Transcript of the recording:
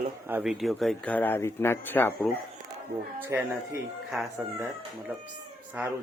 આ વિડીયો કંઈક ઘર આ રીતના જ છે આપણું, બહુ છે નથી ખાસ અંદર, મતલબ સારું.